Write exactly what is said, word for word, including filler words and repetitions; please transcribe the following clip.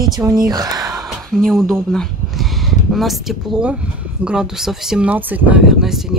У них неудобно. У нас тепло, градусов семнадцать, наверное, если не